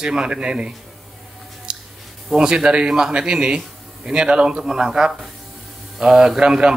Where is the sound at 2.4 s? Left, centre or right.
Right.